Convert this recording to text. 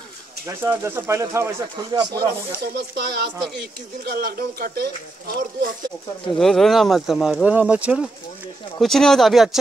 जैसा जैसा पहले था वैसा खुल गया, पूरा हो गया। समझता है आज तक 21 दिन का लॉकडाउन काटे और 2 हफ्ते। तो रोना मत, रोना मत, छोड़ो, कुछ नहीं होता अभी। अच्छा।